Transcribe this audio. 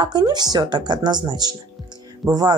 Однако не все так однозначно. Бывают.